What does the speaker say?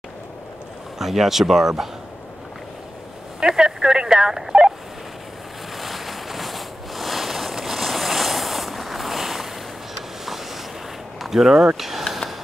I got you, Barb. He's just scooting down. Good arc.